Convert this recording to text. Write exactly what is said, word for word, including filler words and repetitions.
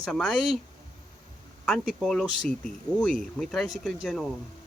Sa may Antipolo City. Uy, may tricycle dyan oh.